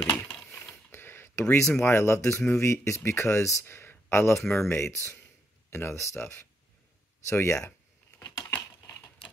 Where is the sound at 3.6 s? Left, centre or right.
Left.